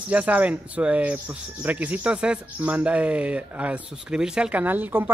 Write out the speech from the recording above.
Ya saben, pues, requisitos es a suscribirse al canal del compa.